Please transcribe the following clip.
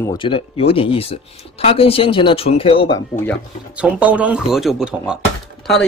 我觉得有点意思。它跟先前的纯 KO 版不一样，从包装盒就不同啊。它的。